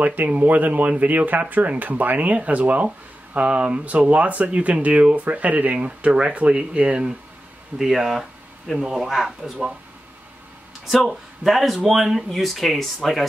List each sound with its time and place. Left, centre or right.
0.0 s speech: right
5.9 s speech: right
7.8 s speech: centre
11.1 s speech: centre